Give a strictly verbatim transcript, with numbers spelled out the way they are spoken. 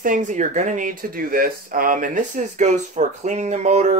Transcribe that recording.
Things that you're gonna need to do this, um, and this is goes for cleaning the motor.